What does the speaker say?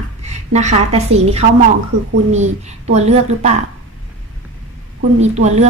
นะคะ แต่สิ่งที่เขามองคือคุณมีตัวเลือกหรือเปล่า คุณมีตัวเลือก